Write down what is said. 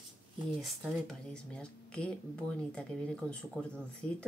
Y esta de París, mirad qué bonita que viene con su cordoncito.